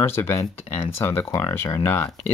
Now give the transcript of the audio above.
Corners are bent and some of the corners are not.